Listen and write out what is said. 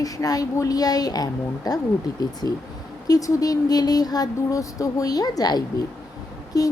নাই বলিয়াই এমনটা ঘটিতেছে। কিছুদিন গেলে ইহা দুরস্ত হইয়া যাইবে।